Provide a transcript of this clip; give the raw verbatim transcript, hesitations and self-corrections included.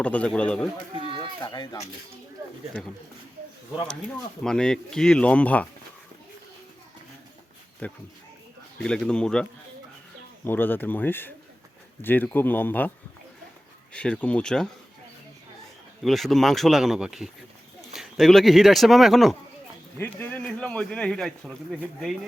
মোটা তাজা করা যাবে। দেখুন মানে কি লম্বা, দেখুন এগুলা কিন্তু মুর্রা, মুর্রা জাতের মহিষ, যেরকম লম্বা সেরকম উঁচা। এগুলো শুধু মাংস লাগানো বাকি। এগুলো কি হিট আসছে মামা এখনো? হিট যেদিন নিয়েছিলাম ওই দিনে হিট আসছিল, কিন্তু হিট দেইনি।